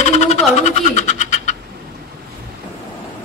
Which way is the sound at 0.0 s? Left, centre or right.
Left.